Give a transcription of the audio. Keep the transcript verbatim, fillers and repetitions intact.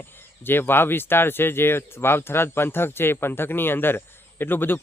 જે વાવ વિસ્તાર છે, જે વાવ થરાદ પંથક છે, એ પંથકની અંદર એટલું બધું.